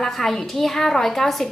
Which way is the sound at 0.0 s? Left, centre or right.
Centre.